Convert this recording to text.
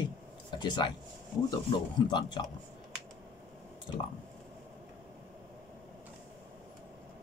អធិស្ឋានអូទៅដូរមិនតាន់ចប់ច្រឡំ។